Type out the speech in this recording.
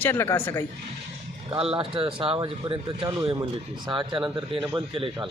विचारलं का असं काही? काल लास्ट 6 वाजेपर्यंत चालू आहे म्हणली ती. 6च्या नंतर त्यानं बंद केले काल.